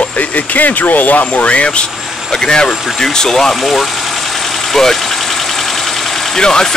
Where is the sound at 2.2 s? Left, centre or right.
Centre.